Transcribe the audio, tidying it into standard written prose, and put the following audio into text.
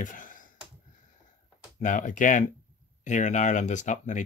Now again, here in Ireland, there's not many